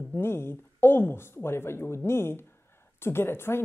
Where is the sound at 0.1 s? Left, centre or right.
Left.